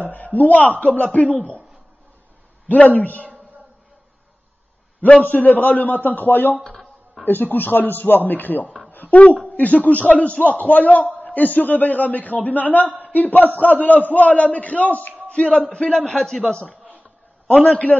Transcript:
Noir comme la pénombre de la nuit. L'homme se lèvera le matin croyant et se couchera le soir mécréant. Ou il se couchera le soir croyant et se réveillera mécréant. بمعنى, il passera de la foi à la mécréance في لمحة بصر. En un clin.